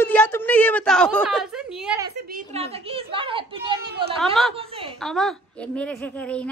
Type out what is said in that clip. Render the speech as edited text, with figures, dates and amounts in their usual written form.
दिया तुमने, ये बताओ। 2 साल से न्यू ईयर ऐसे बीत रहा था कि इस बार happy new year नहीं बोला। आमा आमा ये मेरे से कह रही।